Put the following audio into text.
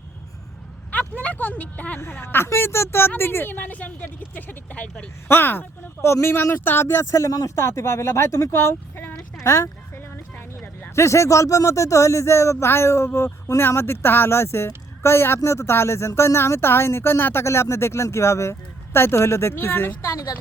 আপনারা কোন দিকটা হান খালা? আমি তো তোর দিকে। মেয়ে মানুষ, আমি যেদিকে ইচ্ছা সেদিকটা হাইট পারি। হ্যাঁ, ও মেয়ে মানুষ তা বিয়া, ছেলে মানুষ তা হাতে পাবে না ভাই, তুমি কও। ছেলে মানুষ তা হ্যাঁ? ছেলে মানুষ তা নিয়ে যাবে না। সেই গল্পের মতোই তো হইলি যে ভাই উনি আমার দিক তাহাল হয়েছে, কই আপনিও তো তাহাল হয়েছেন, কই না আমি তাহাইনি, কই না তাকালে আপনি দেখলেন কিভাবে, তাই তো হইলো দেখতেছি। মেয়ে মানুষ তা নিয়ে যাবে।